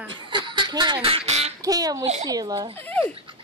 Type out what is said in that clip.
Quem é mochila?